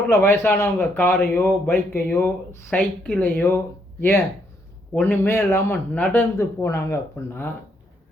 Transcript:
ரோட்டில் வயசானவங்க காரையோ பைக்கையோ சைக்கிளையோ ஏன் ஒன்றுமே இல்லாமல் நடந்து போனாங்க அப்படின்னா.